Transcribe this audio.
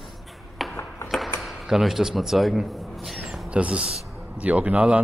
Ich kann euch das mal zeigen. Das ist die Originale.